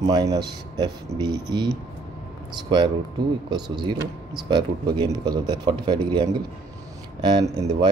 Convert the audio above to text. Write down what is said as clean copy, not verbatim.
Minus FBE square root 2 equals to 0, square root 2 again because of that 45-degree angle. And in the y